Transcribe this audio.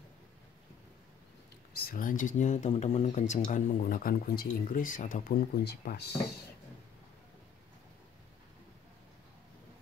Selanjutnya teman-teman kencengkan menggunakan kunci Inggris ataupun kunci pas.